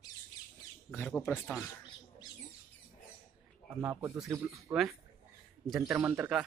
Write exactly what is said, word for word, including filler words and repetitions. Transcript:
घर को प्रस्थान। अब मैं आपको दूसरी को है जंतर मंतर का।